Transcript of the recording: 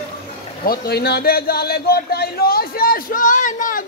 কতই না বেজালে গোটাইলো শেষ হয় না।